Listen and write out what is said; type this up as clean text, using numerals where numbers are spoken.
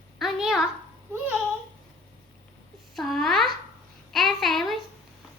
เอานี้เหรอ นี่ สอ แอแสไม่